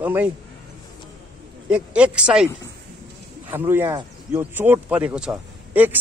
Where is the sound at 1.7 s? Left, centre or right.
Centre.